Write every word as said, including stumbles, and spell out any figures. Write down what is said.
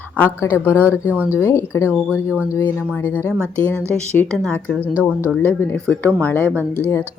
ಆ ಕಡೆ ಬರೋರಿಗೆ ಒಂದು ವೇ, ಈ ಕಡೆ ಹೋಗೋರಿಗೆ ಒಂದು ವೇನ ಮಾಡಿದ್ದಾರೆ. ಮತ್ತೆ ಏನಂದ್ರೆ ಶೀಟನ್ನು ಹಾಕಿರೋದ್ರಿಂದ ಒಂದೊಳ್ಳೆ ಬೆನಿಫಿಟ್, ಮಳೆ ಬಂದ್ಲಿ ಅಥವಾ.